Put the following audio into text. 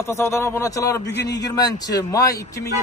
Savdo obunachilari, bugun 20 may.